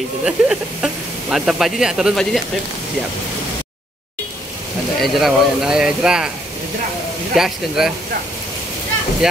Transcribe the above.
Mantap Pak Haji nya, turun Pak Haji nya. Siap. Ada Ezra, ayo Ezra. Gas Ezra.